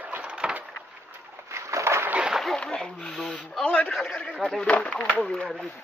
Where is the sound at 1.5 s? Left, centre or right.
Right.